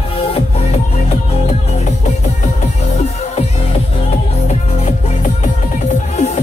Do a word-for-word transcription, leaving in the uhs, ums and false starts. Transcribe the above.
(no speech)